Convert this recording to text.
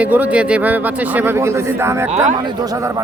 গরু যে যেভাবে পাচ্ছে সেভাবে কিন্তু দাম একটা মানুষ 10,000।